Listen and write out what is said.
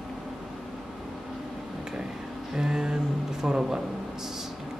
Okay, and the photo button is.